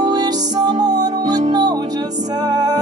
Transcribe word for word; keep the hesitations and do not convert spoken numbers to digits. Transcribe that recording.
Wish someone would know just how.